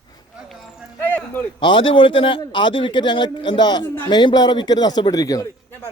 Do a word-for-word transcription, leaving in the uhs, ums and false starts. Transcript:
ആദ്യ ബോളിൽ തന്നെ ആദ്യ വിക്കറ്റ് ഞങ്ങൾ എന്താ മെയിൻ പ്ലെയറെ വിക്കറ്റ് നഷ്ടപ്പെട്ടിരിക്കുകയാണ്.